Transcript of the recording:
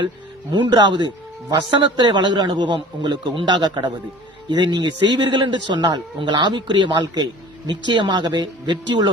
மூன்றாவது, வசனத்திலே வளர்கிற அனுபவம் உங்களுக்கு உண்டாக கடவுது. இதை நீங்க செய்வீர்கள் என்று சொன்னால் உங்கள் ஆவிக்குரிய வாழ்க்கை நிச்சயமாகவே வெற்றி உள்ள.